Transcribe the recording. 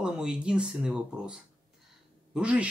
Ему единственный вопрос. Дружище,